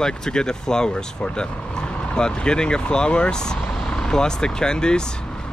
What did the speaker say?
Like to get the flowers for them, but getting the flowers plus the candies,